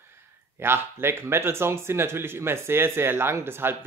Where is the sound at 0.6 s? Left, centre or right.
Right.